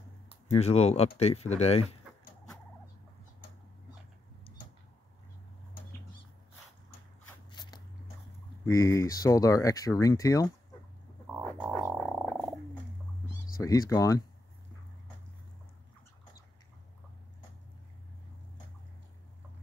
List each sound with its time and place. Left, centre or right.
0.5 s speech: left
7.5 s biting: centre
8.6 s speech: centre
11.4 s music: centre
11.8 s frog: centre
13.6 s speech: centre